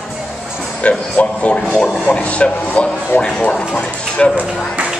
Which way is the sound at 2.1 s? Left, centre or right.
Left.